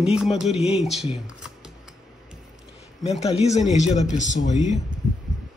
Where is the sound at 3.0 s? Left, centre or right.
Left.